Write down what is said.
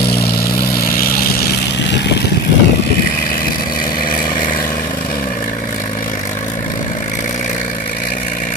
(no speech)